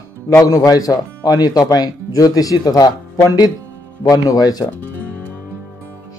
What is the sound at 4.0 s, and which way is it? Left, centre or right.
Speech, left.